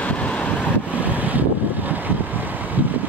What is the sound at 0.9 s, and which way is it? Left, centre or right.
Vehicle, right.